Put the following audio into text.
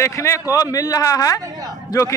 देखने को मिल रहा है, जो कि।